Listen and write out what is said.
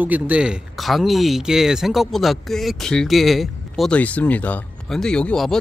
쪽인데 강이 이게 생각보다 꽤 길게 뻗어 있습니다. 근데 여기 와봐.